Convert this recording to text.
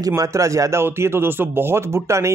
की मात्रा ज़्यादा होती है। तो दोस्तों बहुत भुट्टा नहीं।